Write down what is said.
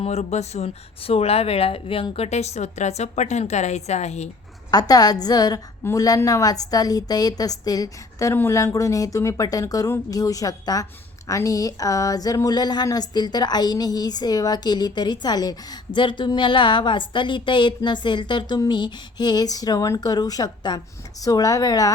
बसून 16 वेळा व्यंकटेश स्तोत्राचं पठण करायचं आहे. आता जर मुलांना वाचता लिहिता येत असतील तर मुलांकडून हे तुम्ही पठण करून घेऊ शकता आणि जर मुलं लहान असतील तर आईने ही सेवा केली तरी चालेल. जर तुम्हाला वाचता लिहिता येत नसेल तर तुम्ही हे श्रवण करू शकता 16 वेळा.